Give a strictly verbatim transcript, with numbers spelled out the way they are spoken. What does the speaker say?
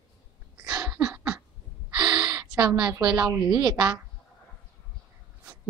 Sao hôm nay phơi lâu dữ vậy ta?